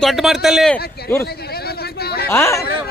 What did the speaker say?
ದೊಡ್ಡ ಮಾಡ್ತಲ್ಲಿ ಇವ್ರು. ಆ?